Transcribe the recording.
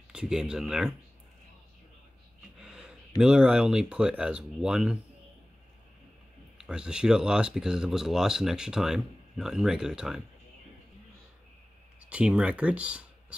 2 games in there. Miller I only put as 1, or as the shootout loss, because it was a loss in extra time, not in regular time. Team records.